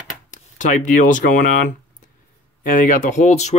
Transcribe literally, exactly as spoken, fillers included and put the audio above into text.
type deals going on. And then you got the hold switch.